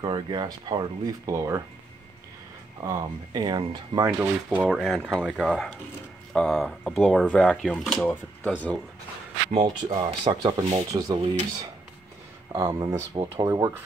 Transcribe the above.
Or a gas-powered leaf blower, and mine's a leaf blower and kind of like a blower vacuum. So if it does the mulch, sucks up and mulches the leaves, then this will totally work for